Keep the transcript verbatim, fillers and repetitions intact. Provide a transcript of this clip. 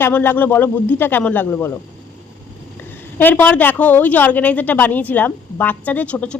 কেমন লাগলো বলো, বুদ্ধিটা কেমন লাগলো বলো। এরপর দেখো ওই যে অর্গানাইজারটা বানিয়েছিলাম, বাচ্চাদের ছোট ছোট।